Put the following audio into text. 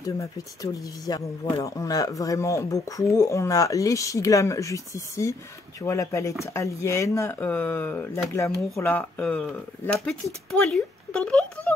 De ma petite Olivia. Bon voilà, on a vraiment beaucoup. On a les Sheglam juste ici. Tu vois la palette Alien, la Glamour là, la petite poilue.